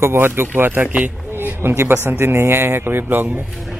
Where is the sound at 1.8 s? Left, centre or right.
Right.